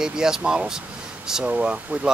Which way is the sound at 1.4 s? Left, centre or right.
Right.